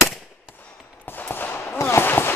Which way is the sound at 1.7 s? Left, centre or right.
Left.